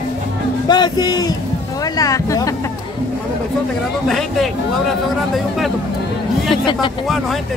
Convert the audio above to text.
¡Bessie! Hola. Un besote grandote, gente. Un abrazo grande y un beso. Y el cubano, gente.